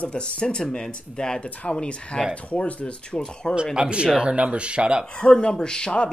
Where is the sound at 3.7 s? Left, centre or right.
Right.